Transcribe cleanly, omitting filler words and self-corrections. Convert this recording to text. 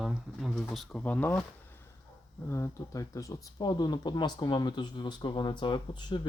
Wywoskowana. Tutaj też od spodu, no pod maską mamy też wywoskowane całe podszybie.